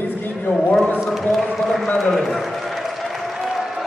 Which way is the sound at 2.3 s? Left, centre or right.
Centre.